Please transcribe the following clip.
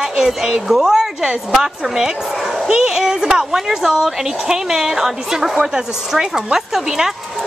Is a gorgeous boxer mix. He is about 1 year old and he came in on December 4th as a stray from West Covina.